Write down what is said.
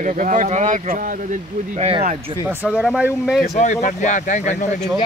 Che voi tra l'altro del 2 di maggio, sì. È passato oramai un mese. Che voi parliate anche a nome degli